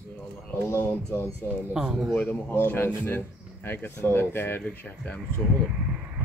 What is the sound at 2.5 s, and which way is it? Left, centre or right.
Speech, left.